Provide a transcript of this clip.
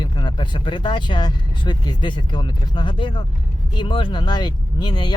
Вімкнена перша передача, швидкість 10 км на годину, і можна навіть ні на.